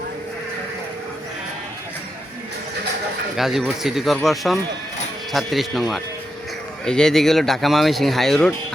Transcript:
Gazipur city corporation 36 নং word. এই যে এদিকে হলো ঢাকা ময়মনসিংহ হাই রোড।